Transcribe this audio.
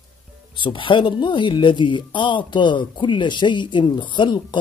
سبحان الله الذي أعطى كل شيء خلقه.